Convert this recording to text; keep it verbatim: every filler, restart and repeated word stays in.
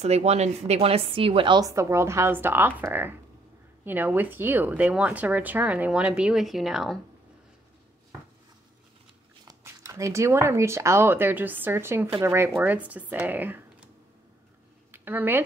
So they want to they want to see what else the world has to offer, you know, with you. They want to return. They want to be with you now. They do want to reach out. They're just searching for the right words to say. And romantic.